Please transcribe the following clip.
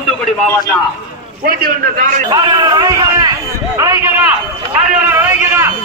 தூத்துக்குடி மாவட்டம் ஓட்டி வந்த சாரதி.